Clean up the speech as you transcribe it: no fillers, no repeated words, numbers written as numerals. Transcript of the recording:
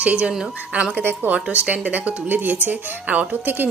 সেই জন্য। আর আমাকে দেখো অটো স্ট্যান্ডে দেখো তুলে দিয়েছে, আর অটো থেকে।